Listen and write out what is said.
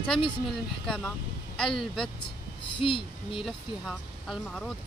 التمس من المحكمة البت في ملفها المعروض.